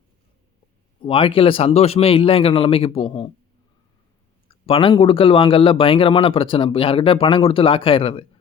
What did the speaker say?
வாழ்க்கையில் சந்தோஷமே இல்லைங்கிற நிலைமைக்கு போகும். பணம் கொடுக்கல் வாங்கல்ல பயங்கரமான பிரச்சனை. யார்கிட்ட பணம் கொடுத்து லாக் ஆயிடுறது.